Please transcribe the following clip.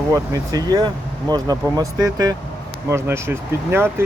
Водниці є, можна помастити, можна щось підняти.